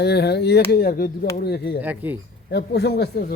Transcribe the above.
হ্যাঁ, একই আর কি, দুটো করে একই আর কি। একই। পশম গাছ।